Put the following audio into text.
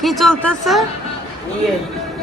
কি চলতেছে? ইয়ে।